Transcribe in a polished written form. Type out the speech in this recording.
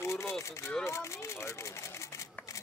Uğurlu olsun diyorum. Hayırlı olsun.